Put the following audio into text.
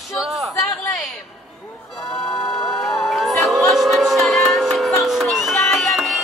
פשוט זר להם. זהו ראש ממשלה שכבר 3 ימים.